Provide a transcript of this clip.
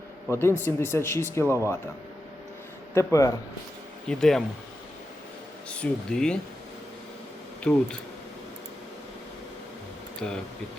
1,76 кВт. Тепер йдемо сюди. Тут так, під.